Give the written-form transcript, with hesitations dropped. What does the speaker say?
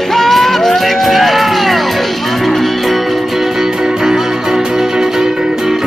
Let it go!